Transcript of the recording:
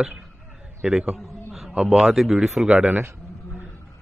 ये देखो, और बहुत ही ब्यूटीफुल गार्डन है।